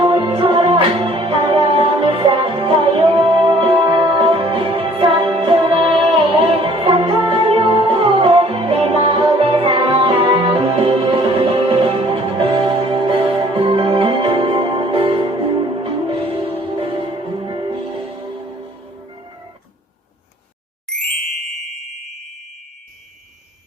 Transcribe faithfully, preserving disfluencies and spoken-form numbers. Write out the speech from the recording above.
꽃처럼 사랑이 싹 터요. 싹트네 싹 터요 내 마음의 사랑이.